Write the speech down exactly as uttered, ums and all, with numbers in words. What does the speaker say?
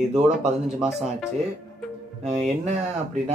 இதோட பதினஞ்சு மாதம் ஆச்சு. என்ன அப்படின்னா.